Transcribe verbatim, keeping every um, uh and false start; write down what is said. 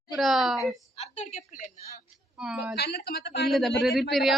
ಪೂರ ಇಲ್ಲದ ಪೂರ ರಿಪೇರಿ.